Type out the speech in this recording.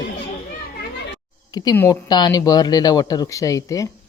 किती मोठा आणि बहरलेला वटवृक्ष आहे इथे.